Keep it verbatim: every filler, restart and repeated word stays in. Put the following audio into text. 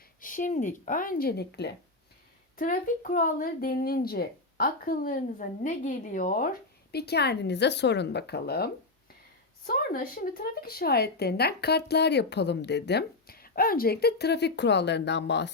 Şimdi öncelikle trafik kuralları denilince akıllarınıza ne geliyor? Bir kendinize sorun bakalım. Sonra şimdi trafik işaretlerinden kartlar yapalım dedim. Öncelikle trafik kurallarından bahsedelim.